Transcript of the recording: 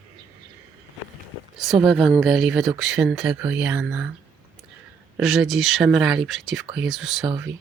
Słowa Ewangelii według świętego Jana. Żydzi szemrali przeciwko Jezusowi.